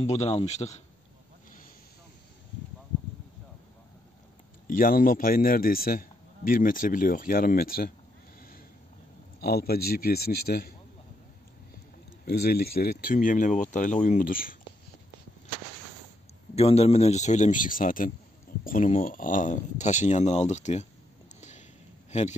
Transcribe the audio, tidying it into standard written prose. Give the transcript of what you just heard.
Buradan almıştık. Yanılma payı neredeyse 1 metre bile yok. Yarım metre. Alpa GPS'in işte özellikleri tüm yemleme botlarıyla uyumludur. Göndermeden önce söylemiştik zaten. Konumu taşın yanından aldık diye. Herkes.